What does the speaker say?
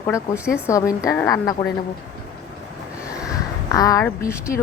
করে কষিয়ে সয়াবিনটা রান্না করে নেব। আর বৃষ্টির।